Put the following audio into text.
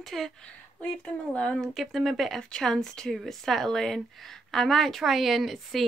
To leave them alone, give them a bit of chance to settle in. I might try and see